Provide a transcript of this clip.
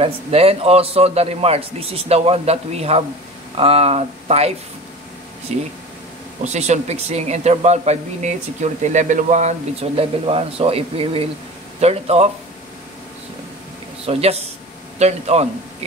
Then also the remarks. This is the one that we have typed. See? Position fixing interval 5 minutes, security level 1, Bridgeway level 1. So if we will turn it off, so just turn it on.